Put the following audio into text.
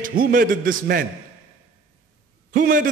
Who murdered this man? Who murdered